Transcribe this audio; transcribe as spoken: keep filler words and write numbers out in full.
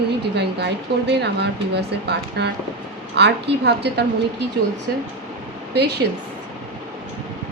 Divine guide করবেন। আমার ভিউয়ার্সের partner আর কি ভাবছে, তার মনে কি চলছে। পেশেন্স।